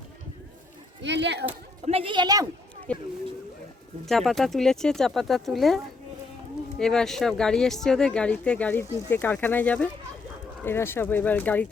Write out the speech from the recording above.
চা পাতা তুলেছে, চা পাতা তুলে এবার সব গাড়ি এসছে ওদের, গাড়িতে কারখানায় যাবে এরা সব। এবার গাড়ি।